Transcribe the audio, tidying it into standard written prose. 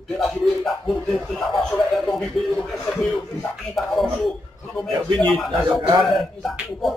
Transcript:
Pela direita, por dentro, já passou Everton Ribeiro, recebeu, fez a quinta, balançou. Bruno Mendes, É o Vinícius na jogada.